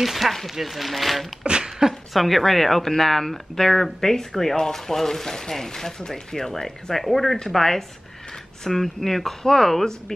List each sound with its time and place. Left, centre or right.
0.0 s speech: centre
1.4 s a sound: right
2.1 s speech: centre
7.3 s speech: centre